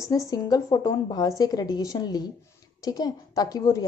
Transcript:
उसने single photon बाहर से एक रेडिएशन ली, ठीक है, ताकि वो।